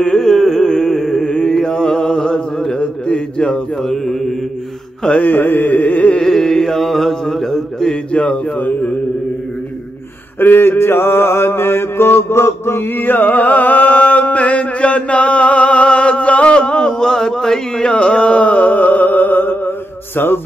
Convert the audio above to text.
या हजरत जाफर है, या हजरत जाफर। रे जान को बकिया में जनाजा हुआ तैयार, सब।